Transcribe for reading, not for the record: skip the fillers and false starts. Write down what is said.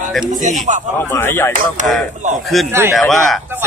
เต็มที่ เป้าหมายใหญ่ก็ต้อง ขึ้นแต่ว่า